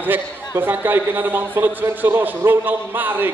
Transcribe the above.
Hek. We gaan kijken naar de man van het Twentse Ros, Ronald Maring.